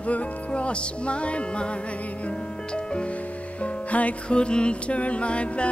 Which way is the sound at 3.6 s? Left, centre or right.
Left.